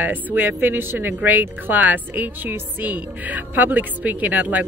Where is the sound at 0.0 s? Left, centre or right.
Right.